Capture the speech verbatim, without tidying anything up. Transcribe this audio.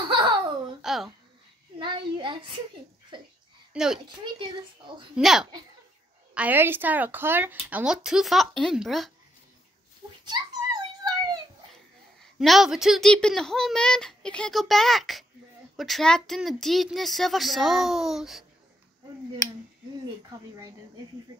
Oh. Oh. Now you ask me. No. Can we do this whole? No. I already started recording and we're too far in, bruh. We just literally started. No, we're too deep in the hole, man. You can't go back. Bruh. We're trapped in the deepness of our Bruh. souls. What are you doing? You can get copyrighted if you forget.